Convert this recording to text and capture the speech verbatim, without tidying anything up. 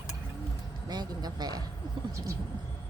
แม่กินกาแฟ